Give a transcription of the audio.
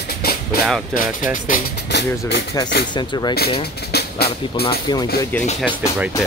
without testing. Here's a big testing center right there. A lot of people not feeling good getting tested right there.